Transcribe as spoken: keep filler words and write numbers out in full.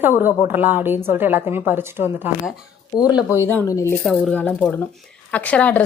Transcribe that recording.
ஊறுகாய் போட்டுடலாம் அப்படின்னு சொல்லிட்டு எல்லாத்தையுமே பறிச்சுட்டு வந்துட்டாங்க. ஊரில் போய் தான் ஒன்று நெல்லிக்காய் ஊறுகாயெல்லாம் போடணும். அக்ஷரா ட்ரெஸ்.